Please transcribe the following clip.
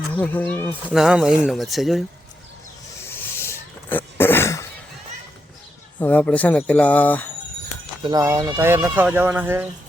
અને આમાં એમનેમ જ છે, જોયું. હવે આપણે છે ને પેલા આના ટાયર નખાવા જવાના છે.